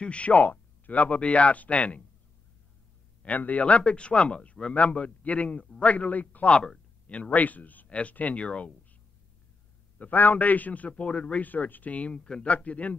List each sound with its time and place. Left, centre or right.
0.0 s speech: left
3.2 s speech: left
6.5 s speech: centre
7.1 s a man's voice: left
9.9 s a man's voice: left